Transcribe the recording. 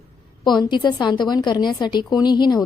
पण तिचं सांत्वन करण्यासाठी कोणीही नव्हतं.